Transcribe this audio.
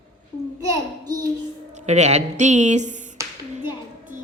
Radish. Radish.